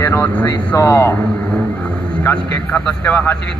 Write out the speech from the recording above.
の追走。しかし結果としては走り。